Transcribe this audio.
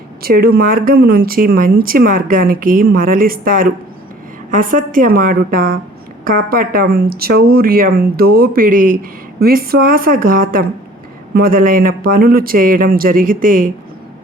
చెడు మార్గం నుంచి మంచి మార్గానికి మరలిస్తారు. అసత్యమాడుట, కపటం, చౌర్యం, దోపిడీ, విశ్వాసఘాతం మొదలైన పనులు చేయడం జరిగితే.